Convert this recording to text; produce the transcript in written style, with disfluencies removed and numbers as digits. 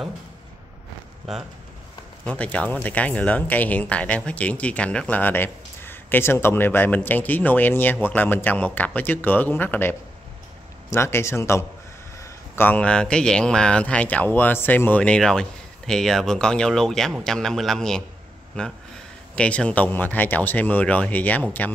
Đó, ngón tay trỏ ngón tay cái người lớn. Cây hiện tại đang phát triển chi cành rất là đẹp. Cây sơn tùng này về mình trang trí Noel nha, hoặc là mình trồng một cặp ở trước cửa cũng rất là đẹp. Nó cây sơn tùng. Còn cái dạng mà thay chậu C10 này rồi thì vườn con giao lưu giá 155.000. Đó. Cây sơn tùng mà thay chậu C10 rồi thì giá 100.